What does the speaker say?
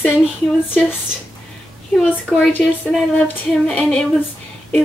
And he was gorgeous, and I loved him, and it was